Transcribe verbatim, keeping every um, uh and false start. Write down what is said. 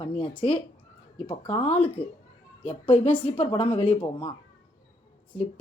பண்ணியாச்சு. இப்போ காலுக்கு எப்பயுமே ஸ்லிப்பர் போடாமல் வெளியே போவோமா? ஸ்லிப்பர்.